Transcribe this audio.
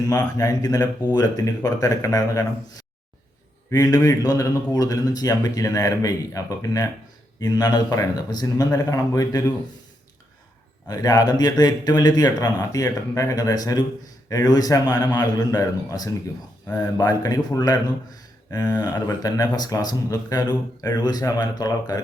Cinema എനിക്ക് ഇന്നലെ പൂരത്തിന് കുറേ തിരക്കുണ്ടായിരുന്നു. കാരണം വീണ്ടും വീട്ടിൽ വന്നിട്ടൊന്നും കൂടുതലൊന്നും ചെയ്യാൻ പറ്റിയില്ല, നേരം വൈകി. അപ്പോൾ പിന്നെ ഇന്നാണത് പറയണത്. അപ്പോൾ സിനിമ ഇന്നലെ കാണാൻ പോയിട്ടൊരു രാഗം തിയേറ്റർ ഏറ്റവും വലിയ തിയേറ്ററാണ്. ആ തിയേറ്ററിന്റെ ഏകദേശം ഒരു 70% ആളുകളുണ്ടായിരുന്നു ആ സിനിമയ്ക്ക്. ബാൽക്കണിക്ക് ഫുള്ളായിരുന്നു. അതുപോലെ തന്നെ ഫസ്റ്റ് ക്ലാസ്സും ഇതൊക്കെ ഒരു 70% ആൾക്കാർ.